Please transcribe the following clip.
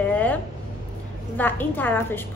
و این طرفش.